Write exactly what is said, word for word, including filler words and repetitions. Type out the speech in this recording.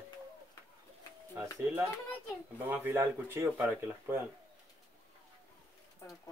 Así la vamos a afilar el cuchillo para que las puedan.